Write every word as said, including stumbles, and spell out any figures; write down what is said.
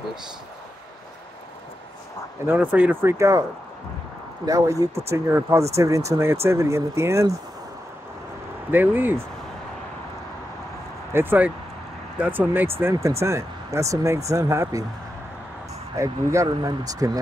This. In order for you to freak out, that way you could turn your positivity into negativity, and at the end, they leave. It's like, that's what makes them content. That's what makes them happy. Like, we gotta remember to connect.